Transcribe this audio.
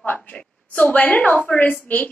contract. So when an offer is made,